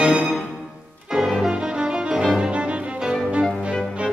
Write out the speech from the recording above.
(no speech)